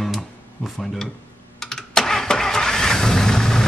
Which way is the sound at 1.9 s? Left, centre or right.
Centre.